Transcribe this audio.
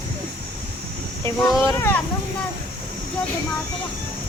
تے ہور۔ جو دماغ۔